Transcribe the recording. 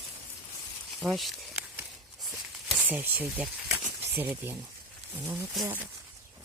Бачите, все йде всередину. Воно не треба.